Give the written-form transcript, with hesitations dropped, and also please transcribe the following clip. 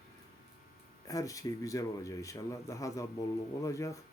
Her şey güzel olacak inşallah. Daha da bolluk olacak.